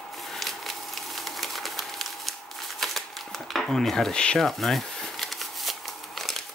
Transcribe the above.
If I only had a sharp knife.